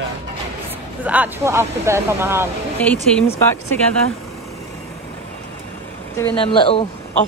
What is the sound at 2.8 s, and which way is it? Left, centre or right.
Speech, centre.